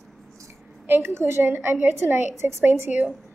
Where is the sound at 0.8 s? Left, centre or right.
Right.